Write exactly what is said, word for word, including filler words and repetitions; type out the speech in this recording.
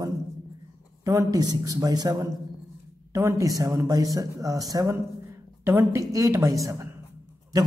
Twenty six by seven, twenty seven by seven, twenty eight by seven. देखो।